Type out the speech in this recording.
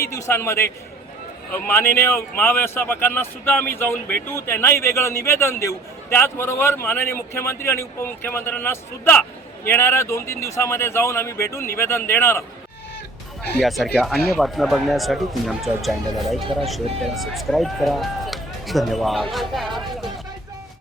दिवसांमध्ये माननीय महाव्यवस्थापकांना सुद्धा आम्ही जाऊन भेटू, त्यांनाही वेगळं निवेदन देऊ. त्याचबरोबर माननीय मुख्यमंत्री आणि उपमुख्यमंत्र्यांना सुद्धा येणाऱ्या 2-3 दिवसामध्ये जाऊन आम्ही भेटून निवेदन देणार आहोत. यासारख्या अन्य बातम्या बघण्यासाठी तुम्ही आमच्या चॅनलला लाईक करा, शेअर करा, सबस्क्राईब करा. धन्यवाद.